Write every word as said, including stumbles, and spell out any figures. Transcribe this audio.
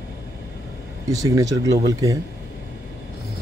ये signature global के हैं।